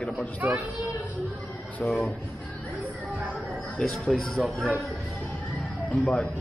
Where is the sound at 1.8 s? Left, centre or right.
Left.